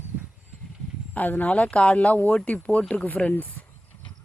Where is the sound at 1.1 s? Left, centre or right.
Left.